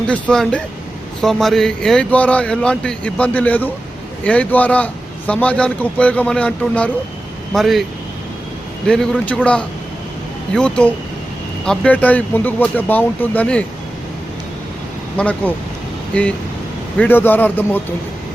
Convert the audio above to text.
అందిస్తుందండి. So మరి AI ద్వారా ఎలాంటి ఇబ్బంది లేదు, ఏఐ ద్వారా సమాజానికి ఉపయోగం అని అంటున్నారు. మరి దీని గురించి కూడా యూత్ అప్డేట్ అయ్యి ముందుకు పోతే బాగుంటుందని మనకు ఈ వీడియో ద్వారా అర్థమవుతుంది.